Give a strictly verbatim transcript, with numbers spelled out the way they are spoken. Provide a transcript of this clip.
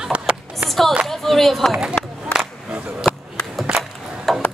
This is called Revelry of Heart.